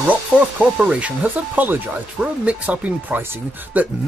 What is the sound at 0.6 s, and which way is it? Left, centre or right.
Speech, right.